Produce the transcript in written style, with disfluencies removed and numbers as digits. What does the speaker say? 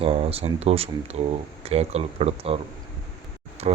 సంతోషంతో కేకలు పెడతారు.